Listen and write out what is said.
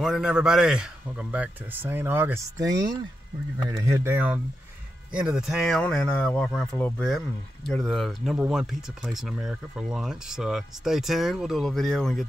Morning, everybody. Welcome back to St. Augustine. We're getting ready to head down into the town and walk around for a little bit and go to the #1 pizza place in America for lunch. So stay tuned. We'll do a little video and get